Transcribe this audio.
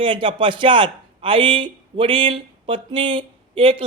यांच्या पश्चात आई, वडील, पत्नी, एक.